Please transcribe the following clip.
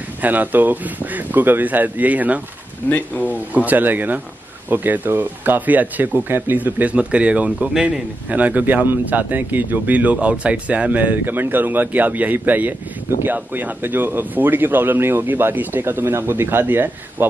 है ना। तो कुक अभी शायद यही है ना? नहीं, वो कुक चला गया ना। ओके, तो काफ़ी अच्छे कुक हैं, प्लीज़ रिप्लेस मत करिएगा उनको। नहीं नहीं नहीं, है ना, क्योंकि हम चाहते हैं कि जो भी लोग आउटसाइड से आए, मैं रिकमेंड करूंगा कि आप यहीं पे आइए, क्योंकि आपको यहाँ पे जो फूड की प्रॉब्लम नहीं होगी। बाकी स्टे का तो मैंने आपको दिखा दिया है, वो।